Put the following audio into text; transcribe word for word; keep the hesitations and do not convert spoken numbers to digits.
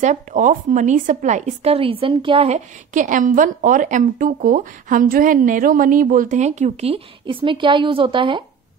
Of money supply. इसका reason क्या है कि एम वन और एम टू को हम जो है नैरो मनी बोलते हैं, क्योंकि इसमें क्या यूज होता है?